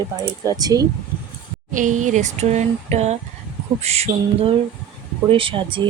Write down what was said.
বাড়ির কাছেই। এই রেস্টুরেন্টটা খুব সুন্দর করে সাজিয়ে।